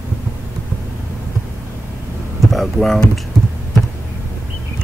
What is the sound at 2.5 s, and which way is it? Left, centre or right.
Speech, centre.